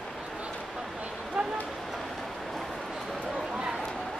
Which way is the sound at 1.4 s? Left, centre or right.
Centre.